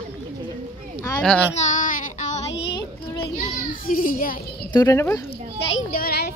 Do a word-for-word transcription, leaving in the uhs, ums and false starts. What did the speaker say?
Adik dengan awak turun. Turun apa? Tak indah.